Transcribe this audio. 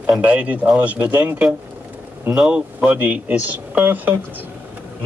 En bij dit alles bedenken, nobody is perfect.